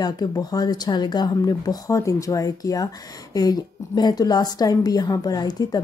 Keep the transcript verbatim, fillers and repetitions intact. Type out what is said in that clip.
आके बहुत अच्छा लगा, हमने बहुत इंजॉय किया। मैं तो लास्ट टाइम भी यहाँ पर आई थी, तब।